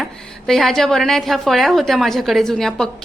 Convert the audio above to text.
तर ह्या ज्या बरण्या आहेत ह्या फळ्या होत्या माझ्याकडे जुन्या पक्क्या.